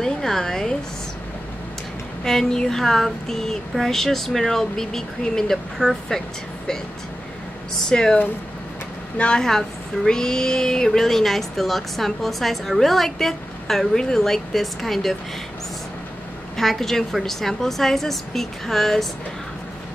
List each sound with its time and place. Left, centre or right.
0.0 s a sound: centre
2.2 s speech: centre
7.9 s speech: centre
9.2 s speech: centre
16.5 s a woman's voice: centre